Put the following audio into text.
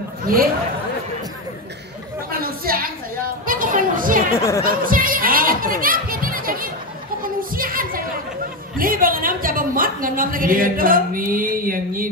Nggih. Kemanusiaan saya. Ini kemanusiaan. Manusia yang ada beradab, gitu lah jadi kemanusiaan saya. Beli bang enam coba mat ngenam lagi. Yén mani, yén nyi.